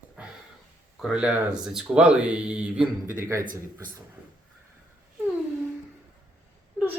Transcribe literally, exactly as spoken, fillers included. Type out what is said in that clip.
Короля зацькували, і він відрікається від престолу. М, Дуже.